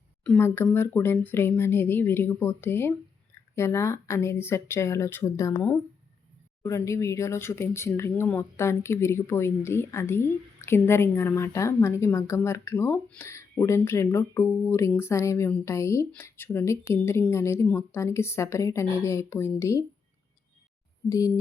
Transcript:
మగ్గం work wooden frame అనేది విరిగిపోతే ఎలా అనేది సెట్ చేయాలో చూద్దాము. చూడండి, వీడియోలో చూపించిన రింగ్ మొత్తానికి విరిగిపోయింది. అది కింద రింగ్ అనమాట. మనకి మగ్గం వర్క్లో వుడెన్ ఫ్రేమ్లో 2 రింగ్స్ అనేవి ఉంటాయి. చూడండి, కింద రింగ్ అనేది మొత్తానికి సెపరేట్ అనేది అయిపోయింది. దీన్ని.